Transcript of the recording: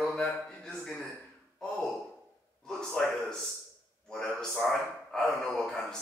Map, you're just gonna, oh, looks like a whatever sign. I don't know what kind of